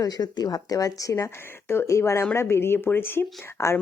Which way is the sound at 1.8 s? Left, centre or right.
Left.